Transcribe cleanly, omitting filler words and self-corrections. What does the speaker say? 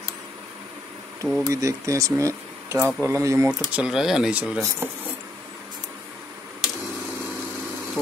तो अभी देखते हैं इसमें क्या प्रॉब्लम है, ये मोटर चल रहा है या नहीं चल रहा है। तो।